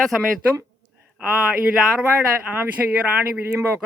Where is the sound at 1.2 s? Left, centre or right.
Centre.